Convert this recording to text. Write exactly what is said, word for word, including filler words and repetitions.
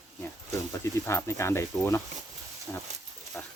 เนี่ยเพิ่มประสิทธิภาพในการไดตัวเนาะ นะครับ